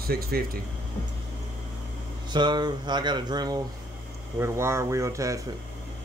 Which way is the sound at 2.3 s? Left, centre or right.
Centre.